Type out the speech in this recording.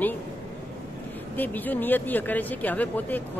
તે બીજો નિયત એ કરે છે કે હવે પોતે.